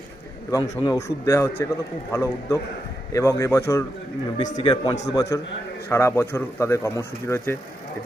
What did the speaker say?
এবং সঙ্গে ওষুধ দেওয়া হচ্ছে। এটা তো খুব ভালো উদ্যোগ। এবং এবছর বিস্তিকের 50 বছর, সারা বছর তাদের কর্মসূচি রয়েছে।